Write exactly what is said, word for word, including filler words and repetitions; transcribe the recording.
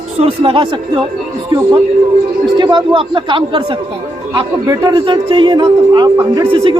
Source लगा सकते हो उसके ऊपर। उसके बाद वो अपना काम कर सकता है। आपको बेटर रिजल्ट चाहिए ना, तो आप हंड्रेड सी सी के।